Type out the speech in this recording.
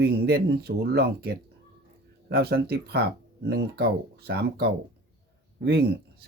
วิ่งเด่น 0 รอง 7 ลาวสันติภาพ 19 39 วิ่ง